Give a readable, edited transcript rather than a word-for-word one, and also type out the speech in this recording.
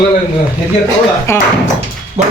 ಹೌದಾ?